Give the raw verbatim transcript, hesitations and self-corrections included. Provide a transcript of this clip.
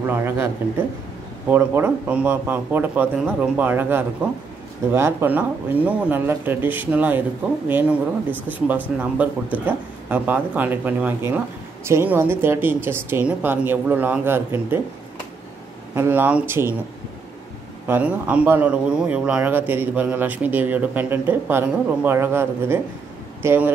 எவ்வளோ அழகாக இருக்குன்ட்டு. போட போட ரொம்ப போட பார்த்தீங்கன்னா ரொம்ப அழகாக இருக்கும். இது வேர் பண்ணால் இன்னும் நல்லா ட்ரெடிஷ்னலாக இருக்கும். வேணுங்கிறவங்க டிஸ்கிரிப்ஷன் பாக்ஸில் நம்பர் கொடுத்துருக்கேன், அதை பார்த்து கான்டாக்ட் பண்ணி வாங்கிக்கலாம். செயின் வந்து thirty inches chain பாருங்கள் எவ்வளோ லாங்காக இருக்குன்ட்டு. நல்ல லாங் செயின் பாருங்கள். அம்பாளோட உருவம் எவ்வளோ அழகாக தெரியுது பாருங்கள். லக்ஷ்மி தேவியோட பெண்டன்ட்டு பாருங்கள், ரொம்ப அழகாக இருக்குது. தேவைங்கிற.